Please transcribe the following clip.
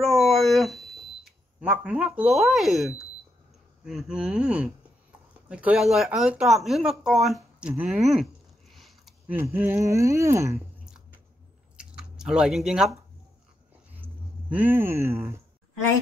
ร่อย มากมากเลย ไม่เคยอร่อยอะไรกรอบนี้มาก่อน อร่อยจริงๆครับ อะไร